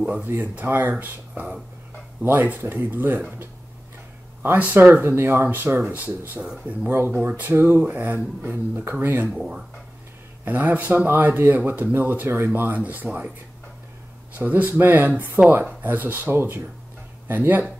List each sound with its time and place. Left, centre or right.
0.0 s speech: right
4.6 s speech: right
6.4 s speech: centre
6.9 s speech: right
10.4 s speech: right
14.3 s speech: right